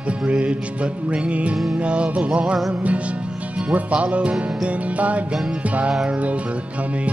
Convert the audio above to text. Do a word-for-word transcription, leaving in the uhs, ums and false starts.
The bridge, but ringing of alarms were followed then by gunfire overcoming.